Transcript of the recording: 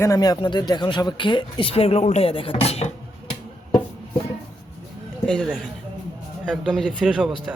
এখানে আমি আপনাদের দেখানো সাপেক্ষে স্পেয়ারগুলো উল্টাইয়া দেখাচ্ছি। এই যে দেখেন, একদমই যে ফ্রেশ অবস্থা।